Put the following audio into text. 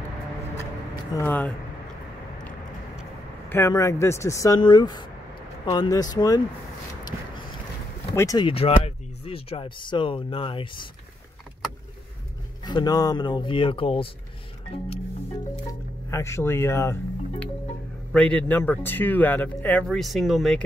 Panorac Vista sunroof on this one. Wait till you drive these. These drive so nice. Phenomenal vehicles. Actually rated number 2 out of every single make